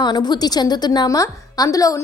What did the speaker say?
అనుభూతి చెందుతున్నామా? అందులో.